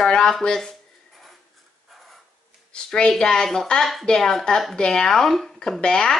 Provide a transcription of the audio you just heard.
Start off with straight diagonal up, down, up, down, come back.